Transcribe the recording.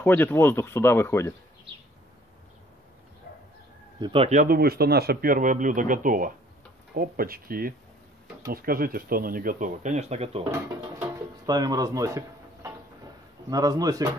Ходит воздух, сюда выходит. Итак, я думаю, что наше первое блюдо готово. Опачки. Ну скажите, что оно не готово. Конечно, готово. Ставим разносик. На разносик.